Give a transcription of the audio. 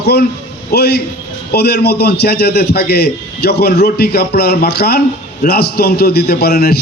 তখন ওই ওদের মতন চেঁচাতে থাকে যখন রুটি কাপড়ার মাকান রাজতন্ত্র দিতে পারে না।